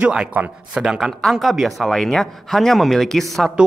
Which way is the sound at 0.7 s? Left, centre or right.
Centre.